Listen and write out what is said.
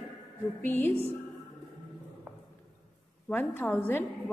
Rupees 1000.